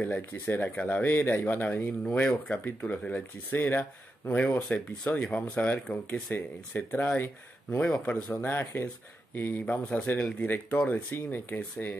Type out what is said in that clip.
La Hechicera Calavera, y van a venir nuevos capítulos de La Hechicera, nuevos episodios, vamos a ver con qué se trae, nuevos personajes, y vamos a hacer el director de cine, que es